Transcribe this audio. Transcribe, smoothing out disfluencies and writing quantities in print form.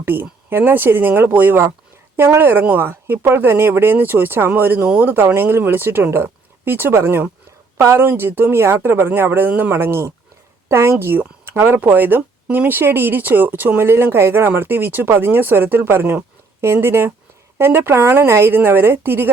എന്നാൽ ശരി, നിങ്ങൾ പോയി വാ, ഞങ്ങൾ ഇറങ്ങുക. ഇപ്പോൾ തന്നെ എവിടെയെന്ന് ചോദിച്ചാൽ അമ്മ ഒരു 100 തവണയെങ്കിലും വിളിച്ചിട്ടുണ്ട്, വിച്ചു പറഞ്ഞു. പാറുവും ജിത്തുവും യാത്ര പറഞ്ഞ് അവിടെ നിന്ന് മടങ്ങി. Thank you. അവർ പോയതും നിമിഷയുടെ ഇരു ചുമലിലും കൈകൾ അമർത്തി വിച്ചു പതിഞ്ഞ സ്വരത്തിൽ പറഞ്ഞു. എന്തിന്? എന്റെ പ്രാണനായിരുന്നവരെ തിരികെ.